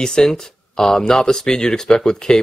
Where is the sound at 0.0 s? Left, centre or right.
Centre.